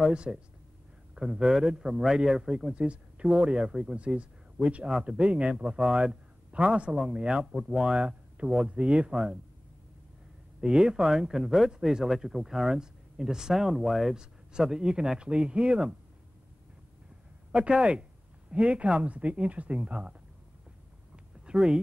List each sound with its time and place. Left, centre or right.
0.3 s speech: centre
1.2 s a sound: right
1.5 s speech: centre
10.6 s speech: centre
17.5 s speech: right
21.5 s speech: centre